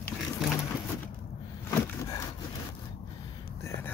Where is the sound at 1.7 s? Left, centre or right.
Centre.